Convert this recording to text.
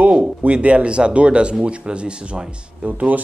Sou o idealizador das múltiplas incisões. Eu trouxe